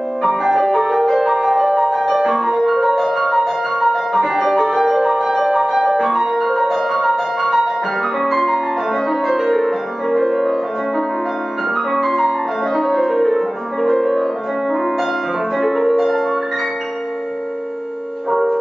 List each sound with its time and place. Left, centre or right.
0.2 s music: centre
15.5 s harp: centre
18.3 s music: centre